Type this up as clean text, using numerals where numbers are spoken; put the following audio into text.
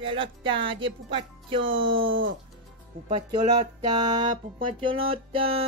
La lotta del pupazzo. Pupazzo lotta, pupazzo lotta.